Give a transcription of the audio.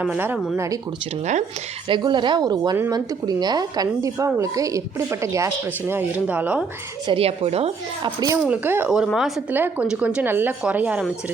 மணி நேரம் முன்னாடி குடிச்சிருங்க. ரெகுலராக ஒரு 1 மந்த்து குடிங்க. கண்டிப்பாக உங்களுக்கு எப்படிப்பட்ட கேஸ் பிரச்சனையாக இருந்தாலும் சரியாக போயிடும். அப்படியே உங்களுக்கு ஒரு மாதத்தில் கொஞ்சம் கொஞ்சம் நல்லா குறைய ஆரம்பிச்சிருச்சு.